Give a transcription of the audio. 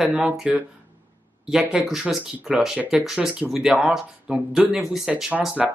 Que il y a quelque chose qui cloche, il y a quelque chose qui vous dérange. Donc, donnez-vous cette chance. La